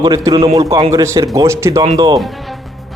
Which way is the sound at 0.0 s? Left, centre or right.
Centre.